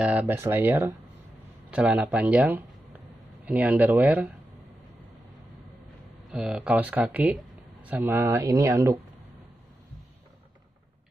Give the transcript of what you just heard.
Base layer, celana panjang, ini underwear, kaos kaki, sama ini anduk.